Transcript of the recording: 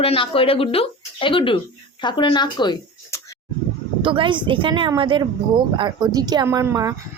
ঠাকুরের নাক কই রে গুড্ডু? এই গুড্ডু, ঠাকুরের নাক কই? তো গাইস, এখানে আমাদের ভোগ, আর ওদিকে আমার মা।